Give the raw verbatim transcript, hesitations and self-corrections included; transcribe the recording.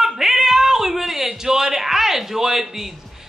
Video. We really enjoyed it. I enjoyed these.